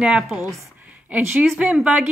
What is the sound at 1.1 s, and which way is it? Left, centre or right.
Speech, right.